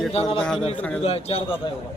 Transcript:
1,10,000 सांगायला. चार दात आहे बाबा.